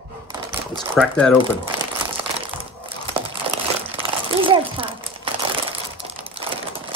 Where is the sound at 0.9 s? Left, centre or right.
Centre.